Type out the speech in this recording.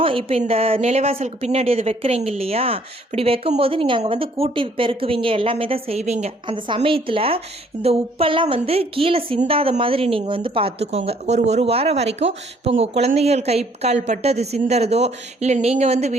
இப்போ இந்த நிலைவாசலுக்கு பின்னாடி அது வைக்கிறீங்க இல்லையா, இப்படி வைக்கும்போது நீங்கள் அங்கே வந்து கூட்டி பெருக்குவீங்க, எல்லாமே தான் செய்வீங்க. அந்த சமயத்தில் இந்த உப்பெல்லாம் வந்து கீழே சிந்தாத மாதிரி நீங்கள் வந்து பார்த்துக்கோங்க. ஒரு வாரம் வரைக்கும் இப்போ உங்கள் குழந்தைகள் கை கால் பட்டு அது சிந்துறதோ இல்லை நீங்கள் வந்து.